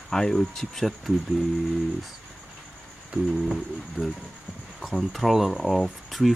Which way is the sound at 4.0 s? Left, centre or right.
Right.